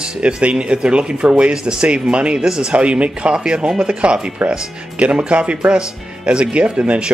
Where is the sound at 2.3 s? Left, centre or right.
Right.